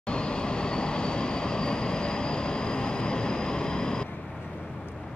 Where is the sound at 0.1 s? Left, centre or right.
Centre.